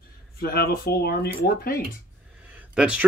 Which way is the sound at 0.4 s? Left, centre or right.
Left.